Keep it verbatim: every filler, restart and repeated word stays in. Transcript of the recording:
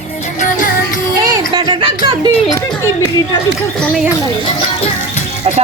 এই বেটাটা তো দি, এটা কি বিড়িটা দিতে শোনে গেল। আচ্ছা।